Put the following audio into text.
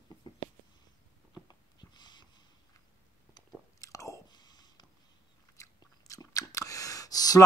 Oh.